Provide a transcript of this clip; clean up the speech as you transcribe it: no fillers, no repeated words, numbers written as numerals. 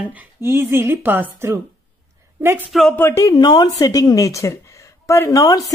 Easily pass through. Next property, non-setting nature. பாரு, நான்.